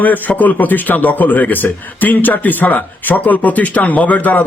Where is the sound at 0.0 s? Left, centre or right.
Left.